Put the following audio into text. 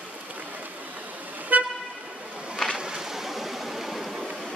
(no speech)